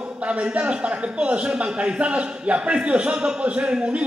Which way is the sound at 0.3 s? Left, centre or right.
Right.